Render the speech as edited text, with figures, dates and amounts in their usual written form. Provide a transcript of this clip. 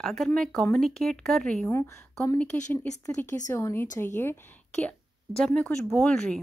अगर मैं कम्युनिकेट कर रही हूँ, कम्युनिकेशन इस तरीके से होनी चाहिए कि जब मैं कुछ बोल रही।